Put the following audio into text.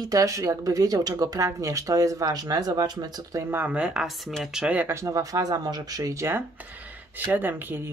I też jakby wiedział, czego pragniesz, to jest ważne. Zobaczmy, co tutaj mamy. As mieczy, jakaś nowa faza może przyjdzie. 7 kieliszków.